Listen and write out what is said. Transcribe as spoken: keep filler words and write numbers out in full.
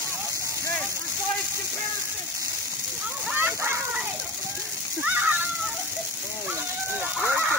Okay, for size comparison. Oh my God!